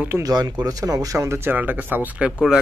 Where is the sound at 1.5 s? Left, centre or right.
Right.